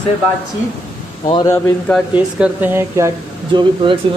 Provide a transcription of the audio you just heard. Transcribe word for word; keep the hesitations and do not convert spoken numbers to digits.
से बातचीत और अब इनका टेस्ट करते हैं क्या जो भी प्रोडक्ट्स।